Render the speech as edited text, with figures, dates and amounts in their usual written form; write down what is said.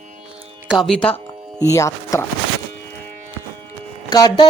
കവിത യാത്ര.